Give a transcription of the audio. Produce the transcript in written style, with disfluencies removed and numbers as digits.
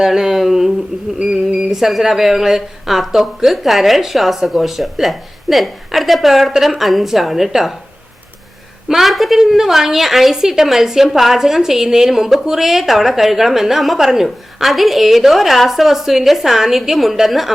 വിസർജനാവയവങ്ങൾ? ത്വക്ക്, കരൾ, ശ്വാസകോശം അല്ലേ? Then അടുത്ത പ്രവർത്തനം 5 ആണ് കേട്ടോ. മാർക്കറ്റിൽ നിന്ന് വാങ്ങിയ ഐസിട്ട മത്സ്യം പാചകം ചെയ്യുന്നതിന് മുമ്പ് കുറേ തവണ കഴുകണമെന്ന് അമ്മ പറഞ്ഞു. അതിൽ ഏതോ രാസവസ്തുവിന്റെ സാന്നിധ്യമുണ്ടെന്ന്.